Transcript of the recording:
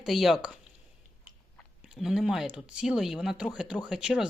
Як? Ну, немає тут цілої, вона трохи-трохи чи.